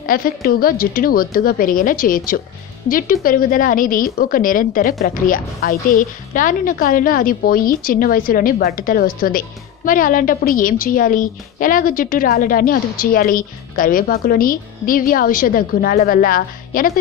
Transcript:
ఎఫెక్టివ్గా జుట్టును ఒత్తుగా పెరిగేలా చేయొచ్చు. జుట్టు పెరుగుదల అనేది ఒక నిరంతర ప్రక్రియ. అయితే రానున్న కాలంలో అది పోయి చిన్న వయసులోనే బట్టతల వస్తుంది. మరి అలాంటప్పుడు ఏం చేయాలి? ఎలాగ జుట్టు రాలడాన్ని అదుపు చేయాలి? కరివేపాకులోని దివ్య ఔషధ గుణాల వల్ల 80